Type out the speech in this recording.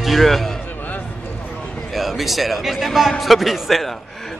Nigeria. Yeah, a bit sad lah. A bit sad lah.